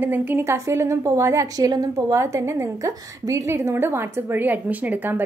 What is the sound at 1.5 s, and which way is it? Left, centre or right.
Speech, right.